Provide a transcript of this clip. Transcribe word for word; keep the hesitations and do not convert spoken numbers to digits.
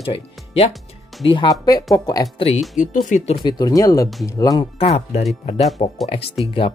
Coy. Ya, di H P Poco F tiga itu fitur-fiturnya lebih lengkap daripada Poco X tiga.